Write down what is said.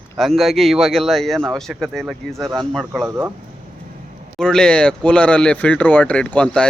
ಹಂಗಾಗಿ ಇವಾಗೆಲ್ಲ ಏನು ಅವಶ್ಯಕತೆ ಇಲ್ಲ ಗೀಸರ್ ಆನ್ ಮಾಡ್ಕೊಳ್ಳೋದು. Murali ಕೂಲರಲ್ಲಿ filter water ಇಟ್ಕೊತಾ.